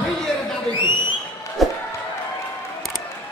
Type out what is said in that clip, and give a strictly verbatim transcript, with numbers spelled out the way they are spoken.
लिएर जाँदैछु।